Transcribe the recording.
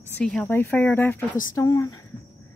See how they fared after the storm.